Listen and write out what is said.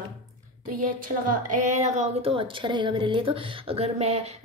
तो ये अच्छा लगा, ये लगाओगे तो अच्छा रहेगा मेरे लिए। तो अगर मैं।